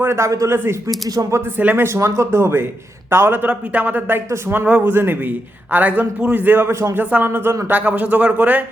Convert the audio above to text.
করে দাবি তুলেছিস পিতৃ সম্পত্তি ছেলে মেয়ে সমান করতে হবে, তাহলে তোরা পিতামাতার দায়িত্ব সমানভাবে বুঝে নিবি। আর একজন পুরুষ যেভাবে সংসার চালানোর জন্য টাকা পয়সা জোগাড় করে,